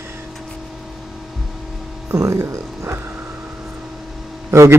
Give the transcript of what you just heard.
Oh my God. Okay.